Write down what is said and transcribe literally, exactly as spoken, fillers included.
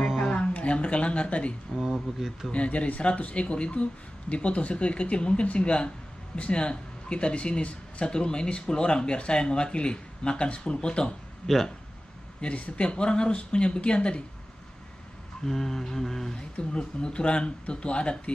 Mereka langgar. Yang mereka langgar tadi. Oh, begitu. Ya, jadi seratus ekor itu dipotong sekecil-kecil mungkin sehingga misalnya kita di sini satu rumah ini sepuluh orang, biar saya mewakili makan sepuluh potong. Ya. Jadi setiap orang harus punya bagian tadi. Hmm. Nah, itu menurut penuturan tetua adat di.